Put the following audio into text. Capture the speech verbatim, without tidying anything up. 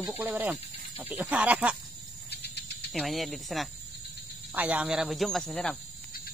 Buku lebar ya. Mati marah. Ini banyak di sana. Wah, ya kamera bejum pas beneran.